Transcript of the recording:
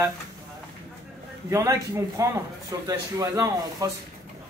Il y en a qui vont prendre sur le Tachiwaza en cross.